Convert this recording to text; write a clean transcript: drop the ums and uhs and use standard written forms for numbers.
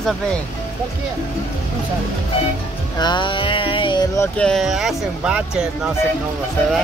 Cualquiera. Ay, lo que hacen bache, no sé cómo será.